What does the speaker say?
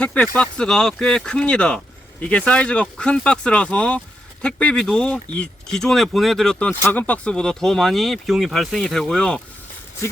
택배 박스가 꽤 큽니다. 이게 사이즈가 큰 박스라서 택배비도 이 기존에 보내드렸던 작은 박스보다 더 많이 비용이 발생이 되고요.